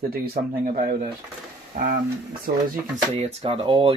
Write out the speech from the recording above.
to do something about it. So as you can see, it's got all